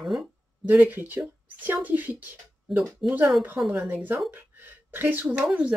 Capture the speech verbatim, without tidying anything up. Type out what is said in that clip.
De l'écriture scientifique. Donc, nous allons prendre un exemple. Très souvent, vous